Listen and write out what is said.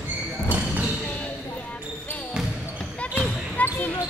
Tapi.